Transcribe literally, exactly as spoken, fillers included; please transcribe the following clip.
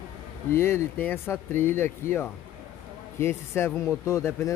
E ele tem essa trilha aqui, ó. Que esse servomotor, dependendo